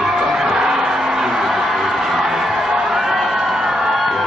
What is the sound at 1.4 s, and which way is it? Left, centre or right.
Music, centre.